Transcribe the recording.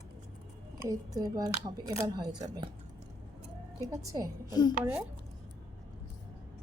এই তো এবার হবে, এবার হয়ে যাবে। ঠিক আছে, এরপরে।